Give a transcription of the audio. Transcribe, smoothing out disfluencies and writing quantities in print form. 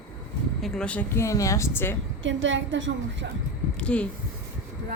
এগুলো সে কিনে নিয়ে আসছে। কিন্তু একটা সমস্যা। কি?